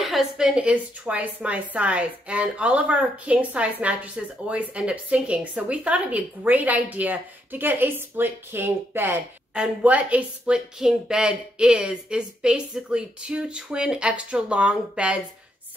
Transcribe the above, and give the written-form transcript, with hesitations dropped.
My husband is twice my size, and all of our king size mattresses always end up sinking. So we thought it'd be a great idea to get a split king bed. And what a split king bed is, is basically two twin extra long beds.